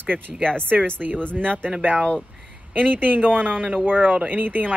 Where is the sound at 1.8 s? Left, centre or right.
Right.